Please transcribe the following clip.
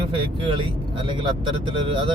Fake കളി അല്ലെങ്കിൽ അത്തരത്തിലൊരു അത്.